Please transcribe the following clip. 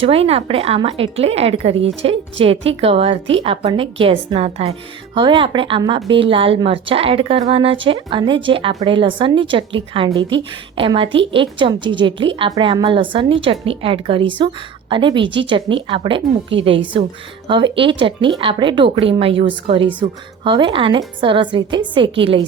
અજવાઈન આપણે આમાં એટલે એડ કરીએ છીએ જેથી ગવારથી આપણને ગેસ ના થાય. હવે આપણે આમાં બે લાલ મરચાં એડ કરવાના છે અને જે આપણે લસણની ચટણી ખાંડી હતી એમાંથી એક ચમચી જેટલી આપણે આમાં લસણની ચટણી એડ કરીશું અને બીજી ચટણી આપણે મૂકી દઈશું. હવે એ ચટણી આપણે ઢોકળીમાં યુઝ કરીશું. હવે આને સરસ રીતે શેકી લઈશું.